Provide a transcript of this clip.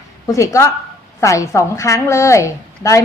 ครูสิก็ใส่2ครั้งเลยได้